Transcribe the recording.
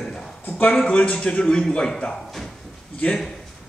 된다. 국가는 그걸 지켜줄 의무가 있다. 이게.